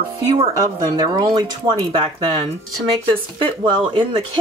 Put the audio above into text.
Fewer of them, there were only 20 back then. To make this fit well in the